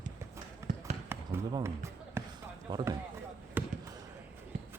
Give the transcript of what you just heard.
상대방은 빠르네.